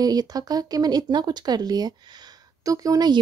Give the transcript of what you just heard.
ये था कि मैंने इतना कुछ कर लिया है तो क्यों ना ये।